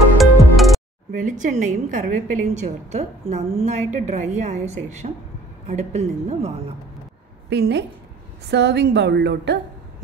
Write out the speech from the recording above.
വെളിച്ചെണ്ണയും കറിവേപ്പിലയും ചേർത്ത് നന്നായിട്ട് ഡ്രൈ ആയ ശേഷം അടുപ്പിൽ നിന്ന് വാങ്ങാം. പിന്നെ സെർവിങ് ബൗളിലോട്ട്.